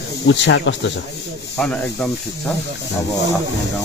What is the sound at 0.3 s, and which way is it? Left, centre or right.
Speech, left.